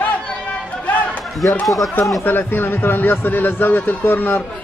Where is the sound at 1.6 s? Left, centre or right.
Centre.